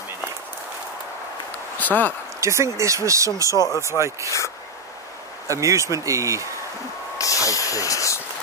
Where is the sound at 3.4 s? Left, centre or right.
Left.